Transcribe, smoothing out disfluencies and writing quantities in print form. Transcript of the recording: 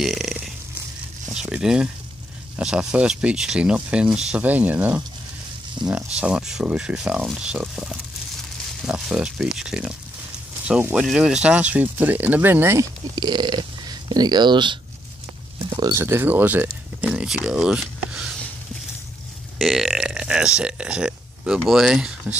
Yeah, that's what we do. That's our first beach clean-up in Slovenia, no? And that's how much rubbish we found so far. Our first beach clean-up. So what do you do with it, Stars? We put it in the bin, eh? Yeah. In it goes. That was so difficult, was it? In it she goes. Yeah, that's it, that's it. Good boy.